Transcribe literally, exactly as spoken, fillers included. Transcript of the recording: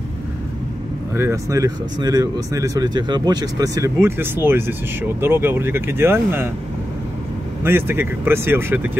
Остановили, остановили, остановились у этих рабочих, спросили, будет ли слой здесь еще. Вот дорога вроде как идеальная, но есть такие, как просевшие такие.